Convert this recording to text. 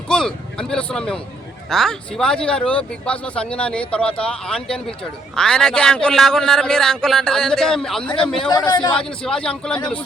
Uncle అని పిలుస్తున్నాం మేము. ఆ? శివాజీ గారు బిగ్ బాస్ లో సంజనాని తర్వాత ఆంటీ అని పిలిచాడు. ఆయనకే అంకుల్ లాగా ఉన్నారు, మీరు అంకుల్ అంటారు ఏంటి? అందుకే మేము కూడా శివాజీని శివాజీ అంకుల్ అని పిలుస్తున్నాం.